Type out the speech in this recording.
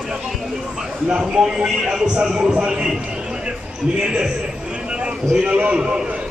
Ndax moom mii ak Oustaz Modou Fall mii, li ngeen def rëy na lool.